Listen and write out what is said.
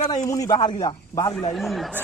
না, ইমুনি বাহার গিলা, বাহার গিলা, ইমুনি।